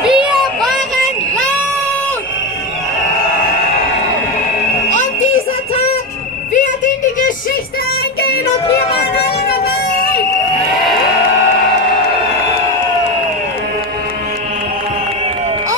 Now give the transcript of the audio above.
Wir waren laut! Und dieser Tag wird in die Geschichte eingehen und wir waren alle dabei!